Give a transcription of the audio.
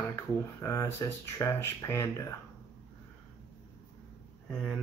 Kind of cool. It says Trash Panda. And